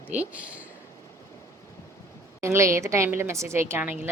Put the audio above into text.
മതി. നിങ്ങൾ ഏത് ടൈമിൽ മെസ്സേജ് അയക്കുകയാണെങ്കിലും.